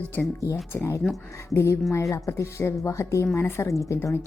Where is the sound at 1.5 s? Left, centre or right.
Left.